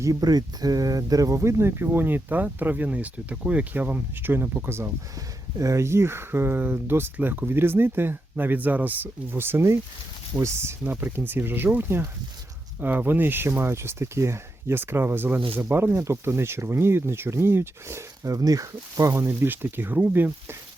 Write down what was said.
Гібрид деревовидної півонії та трав'янистої, такої, як я вам щойно показав. Їх досить легко відрізнити, навіть зараз восени, ось наприкінці вже жовтня. Вони ще мають ось таке яскраве зелене забарвлення, тобто не червоніють, не чорніють. В них пагони більш такі грубі.